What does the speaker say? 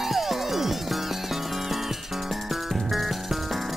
(no speech)